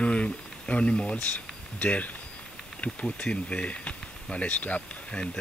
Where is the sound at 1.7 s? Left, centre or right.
Left.